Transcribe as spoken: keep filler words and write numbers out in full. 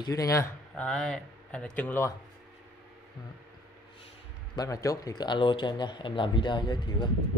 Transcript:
Dưới đây nha. Đấy, đây là chân loa. Ừ. Bác nào chốt thì cứ alo cho em nha, em làm video giới thiệu.